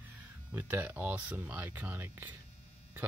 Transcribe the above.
With that awesome iconic